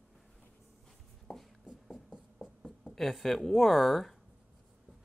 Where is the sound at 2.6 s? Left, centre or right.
Centre.